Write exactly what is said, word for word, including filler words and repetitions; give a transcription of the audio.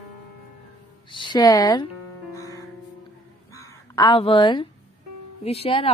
Share our we share.